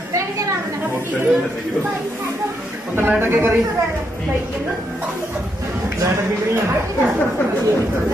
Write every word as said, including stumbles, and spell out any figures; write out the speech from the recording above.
Light अग्गे करी, light अग्गे करी।